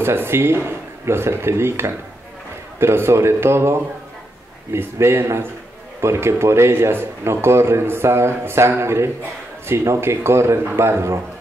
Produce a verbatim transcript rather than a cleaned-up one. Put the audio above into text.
Así lo certifican, pero sobre todo mis venas, porque por ellas no corren sangre, sino que corren barro.